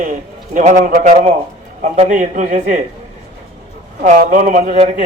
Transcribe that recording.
నిబంధనల ప్రకారము అందరినీ ఇంటర్వ్యూ చేసి లోన్ మంజూరు చేయడానికి.